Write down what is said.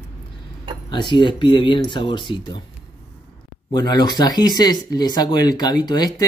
Así despide bien el saborcito. Bueno, a los ajises le saco el cabito este.